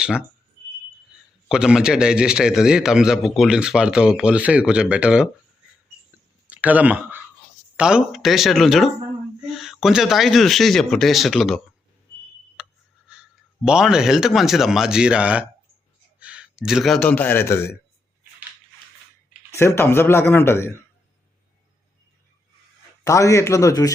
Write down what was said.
కొంచెం మంచిగా డైజెస్ట్ అవుతుంది. Thums up, cool drinks వాటితో పోలిస్తే ఇది కొంచెం బెటర్ కదమ్మా. తాగు, టేస్ట్ ఎట్లుంది చూడు. కొంచెం తాగి చూసి చెప్పు టేస్ట్ ఎట్లుందో. బాగుండే, హెల్త్కి మంచిదమ్మా. జీరా జీలకర్రతో తయారవుతుంది. Same Thums up లాగానే ఉంటుంది. తాగి ఎట్లుందో చూసి.